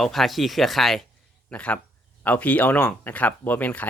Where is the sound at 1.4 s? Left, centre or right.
Left.